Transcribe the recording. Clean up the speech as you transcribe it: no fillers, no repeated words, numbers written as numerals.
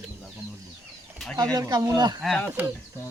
আপনার কামনা। হ্যাঁ।